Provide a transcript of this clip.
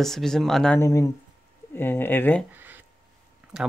Burası bizim anneannemin evi. Ya.